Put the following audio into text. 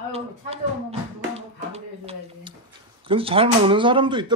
아유, 찾아오면 누가 뭐 밥을 해줘야지. 근데 잘 먹는 사람도 있더라.